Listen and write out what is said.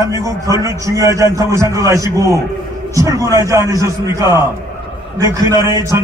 대한민국 별로 중요하지 않다고 생각하시고 철군하지 않으셨습니까? 근데 그 나라의